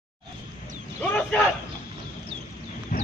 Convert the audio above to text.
Luruskan.